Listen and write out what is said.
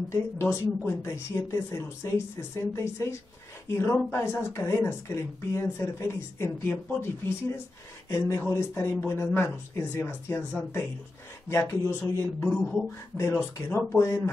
257 06 66 y rompa esas cadenas que le impiden ser feliz. En tiempos difíciles es mejor estar en buenas manos, en Sebastián Santeiros, ya que yo soy el brujo de los que no pueden más.